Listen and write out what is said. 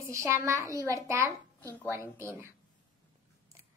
Se llama Libertad en Cuarentena.